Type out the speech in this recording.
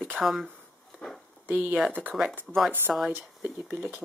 become the correct right side that you'd be looking.